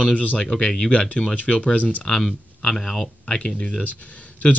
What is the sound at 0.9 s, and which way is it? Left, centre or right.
Speech, left.